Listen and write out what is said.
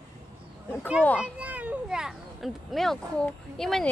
你哭哦？嗯，没有哭，因为你。